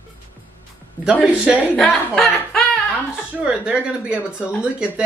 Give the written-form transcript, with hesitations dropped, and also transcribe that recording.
Don't be shading my heart. I'm sure they're going to be able to look at that.